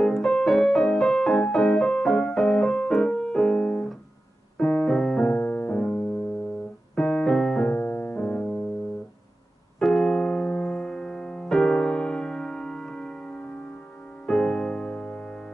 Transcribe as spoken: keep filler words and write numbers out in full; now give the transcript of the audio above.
(no speech)